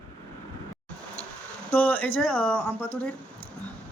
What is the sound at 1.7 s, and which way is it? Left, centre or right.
Speech, centre.